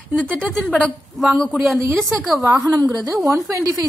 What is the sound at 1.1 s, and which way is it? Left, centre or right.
A woman's voice, centre.